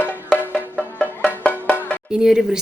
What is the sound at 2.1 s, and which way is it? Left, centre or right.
Speech, centre.